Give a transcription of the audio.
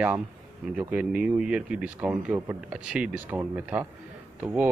आम जो कि न्यू ईयर की डिस्काउंट के ऊपर अच्छी डिस्काउंट में था, तो वो।